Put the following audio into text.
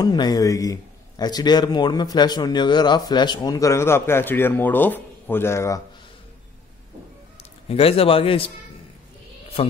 नहीं होएगी। HDR mode में फ्लैश ऑन नहीं होगा। अगर आप फ्लैश ऑन करेंगे तो आपका HDR mode of हो जाएगा। गाइस अब आगे इस।